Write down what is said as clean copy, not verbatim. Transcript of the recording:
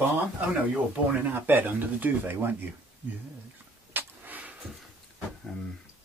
Barn? Oh no, you were born in our bed under the duvet, weren't you? Yes.